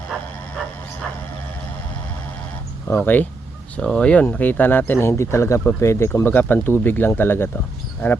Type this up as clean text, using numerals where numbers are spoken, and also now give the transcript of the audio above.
Okay. So, yun, nakita natin na hindi talaga po pwede. Kumbaga, pantubig lang talaga to. Hanap.